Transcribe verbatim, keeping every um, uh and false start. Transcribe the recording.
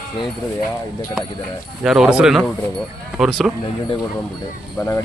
ಸ್ನೇಹಿತರು ಇಲ್ಲೇ ಕಟ್ಟಾಕಿದ್ದಾರೆ. ಯಾರು, ಅವ್ರ ಹೆಸರೇನು? ಗೌಡ್ರದು. ಅವ್ರ ಹೆಸರು? ನಂಜುಂಡೇಗೌಡರು ಅಂದ್ಬಿಟ್ಟು ಬನಗಡಿ.